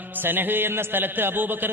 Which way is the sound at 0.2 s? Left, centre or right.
Right.